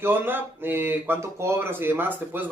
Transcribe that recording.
¿Qué onda? ¿Cuánto cobras y demás? Te puedes